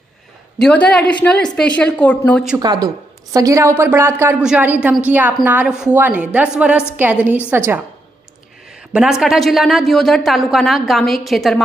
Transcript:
Deodar additional special કોર્ટનો ચુકાદો. સગીરા ઉપર બળાત્કાર ગુજારી ધમકી આપનાર ફુવાને 10 વર્ષ કેદની સજા. બનાસકાંઠા જિલ્લાના દિયોદર તાલુકાના ગામે ખેતરમાં.